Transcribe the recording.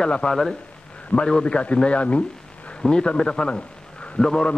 Ka lafi a la le, bari wo buka a tinna i ye a miŋ. Niŋ i tambita fanaŋ, domoroo.